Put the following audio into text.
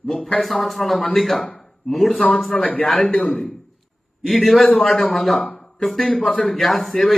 30 సంవత్సరాల మన్నిక, 3 సంవత్సరాల గ్యారంటీ ఉంది. ఈ డివైస్ వాడటం వల్ల 15% గ్యాస్ సేవ్.